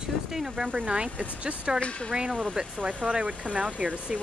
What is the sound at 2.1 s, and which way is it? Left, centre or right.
Speech, centre.